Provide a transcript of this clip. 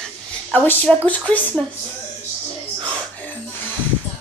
I wish you a good Christmas.